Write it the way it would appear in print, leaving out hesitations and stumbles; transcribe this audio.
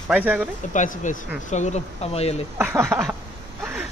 পাইছে আগতে? পাইছোঁ, পাইছোঁ। স্বাগতম আমাৰ ইয়ালৈ।